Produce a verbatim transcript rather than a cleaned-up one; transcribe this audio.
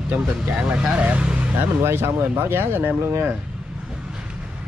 Trong tình trạng là khá đẹp. Để mình quay xong rồi mình báo giá cho anh em luôn nha.